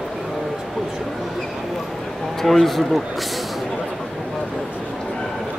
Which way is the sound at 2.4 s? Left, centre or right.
Centre.